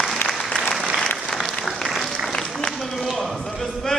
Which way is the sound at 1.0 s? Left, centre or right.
Centre.